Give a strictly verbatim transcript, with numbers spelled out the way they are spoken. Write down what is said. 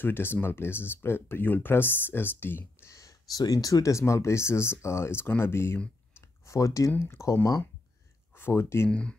Two decimal places, you will press S D. So in two decimal places, uh, it's gonna be fourteen comma fourteen.